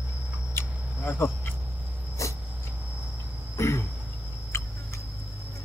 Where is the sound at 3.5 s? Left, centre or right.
Left.